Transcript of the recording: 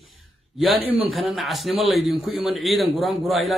Yaan iminkana nacasnimo laydinku iman ciidan guraan guraa ilaa.